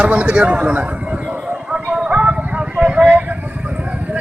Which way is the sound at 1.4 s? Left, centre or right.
Centre.